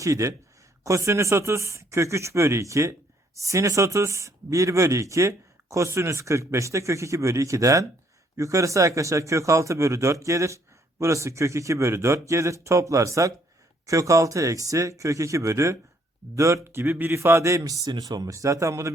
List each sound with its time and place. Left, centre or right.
0.0 s a man's voice: right
17.9 s speech: right